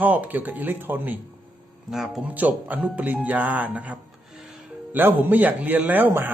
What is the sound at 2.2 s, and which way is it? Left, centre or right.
Speech, centre.